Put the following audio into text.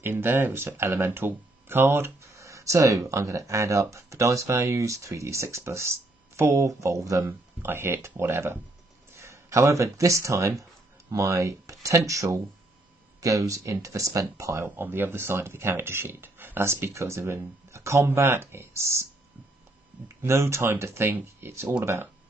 in there. It's an elemental card. So I'm going to add up the dice values, 3d6 plus 4, roll them, I hit, whatever. However, this time my potential goes into the spent pile on the other side of the character sheet. That's because we're in a combat, it's no time to think, it's all about